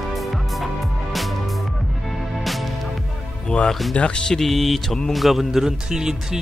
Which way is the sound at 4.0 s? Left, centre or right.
Left.